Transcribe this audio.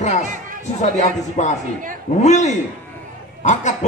Keras, susah diantisipasi. Willy angkat.